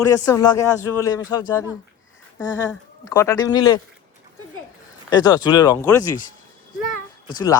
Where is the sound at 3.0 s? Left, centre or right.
Centre.